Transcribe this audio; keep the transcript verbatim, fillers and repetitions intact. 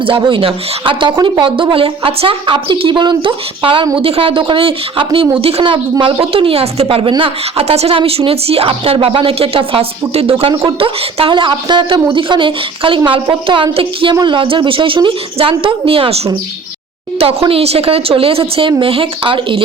যাবই না। আর তখনই পদ্ম বলে, আচ্ছা আপনি কি বলুন তো, পাড়ার মুদিখানার দোকানে আপনি মুদিখানা মালপত্র নিয়ে আসতে পারবেন না? আর তাছাড়া আমি শুনেছি আপনার বাবা নাকি একটা ফাস্টফুডের দোকান করতো, তাহলে আপনার একটা মুদিখানে খালি মালপত্র আনতে কি এমন লজ্জার বিষয় শুনি? যান তো, নিয়ে আসুন। তখনই সেখানে চলে এসেছে মেহেক আর ইলিয়াস।